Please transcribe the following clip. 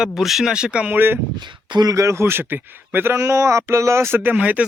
बुरशीनाशकामुळे फुलगळ होऊ शकते. मित्रांनो, आपल्याला सध्या माहीतच.